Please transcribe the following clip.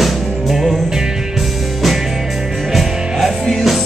more. I feel.